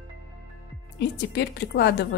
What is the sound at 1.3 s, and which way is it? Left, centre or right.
Speech, left.